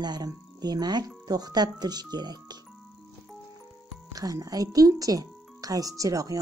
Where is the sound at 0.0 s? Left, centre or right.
Right.